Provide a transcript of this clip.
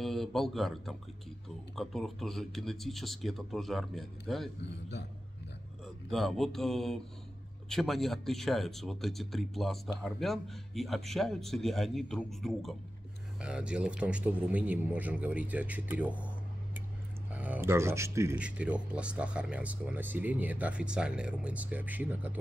Болгары там какие-то, у которых тоже генетически это тоже армяне, да? Да. Да, вот чем они отличаются, вот эти три пласта армян, и общаются ли они друг с другом? Дело в том, что в Румынии мы можем говорить о четырех Даже четыре. Четырех пластах армянского населения. Это официальная румынская община, которая